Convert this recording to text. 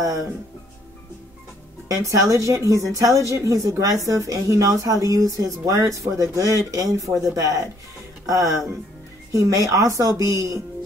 Intelligent. He's intelligent, he's aggressive, and he knows how to use his words for the good and for the bad. He may also be